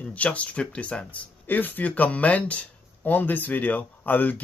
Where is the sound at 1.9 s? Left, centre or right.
Left.